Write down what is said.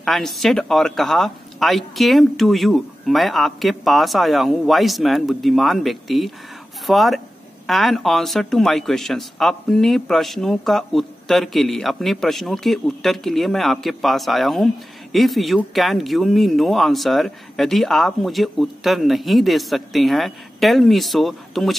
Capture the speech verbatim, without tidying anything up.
And said, और कहा, I came to you, मैं आपके पास आया हूँ, वाइज मैन, बुद्धिमान व्यक्ति, for an answer to my questions, अपने प्रश्नों का उत्तर के लिए, अपने प्रश्नों के उत्तर के लिए मैं आपके पास आया हूँ। If you can give me no answer, यदि आप मुझे उत्तर नहीं दे सकते हैं, टेल मी सो, तो मुझे।